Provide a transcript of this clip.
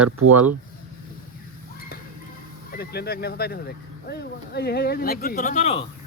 পোয়াল।